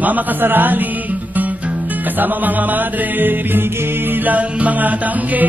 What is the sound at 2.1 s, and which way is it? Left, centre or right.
Music, right.